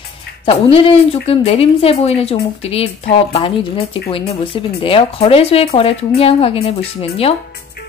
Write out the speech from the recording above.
자, 오늘은 조금 내림세 보이는 종목들이 더 많이 눈에 띄고 있는 모습인데요. 거래소의 거래 동향 확인해 보시면요.